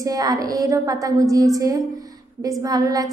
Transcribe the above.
আর এরও পাতা গজিয়েছে, বেশ ভালো লাগছে।